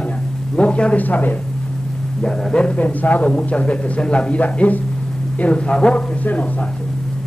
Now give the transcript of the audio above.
Lo que ha de saber y ha de haber pensado muchas veces en la vida es el favor que se nos hace.